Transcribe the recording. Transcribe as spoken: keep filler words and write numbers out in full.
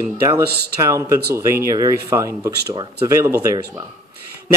In Dallastown, Pennsylvania, very fine bookstore. It's available there as well.